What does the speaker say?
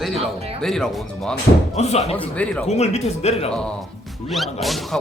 내리라고. 내리라고. 원수 뭐하는 거야? 원수 아니 원수 내리라고. 공을 밑에서 내리라고. 어. 위에 하는 거 아니야? 원수.